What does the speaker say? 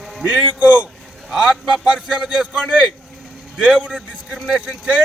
మీకు ఆత్మ పరిశీలన చేసుకోండి. దేవుడు డిస్క్రిమినేషన్.